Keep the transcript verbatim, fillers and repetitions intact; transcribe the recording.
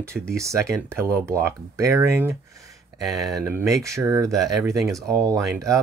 To the second pillow block bearing and make sure that everything is all lined up.